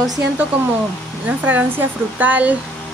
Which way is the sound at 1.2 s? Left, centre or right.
Right.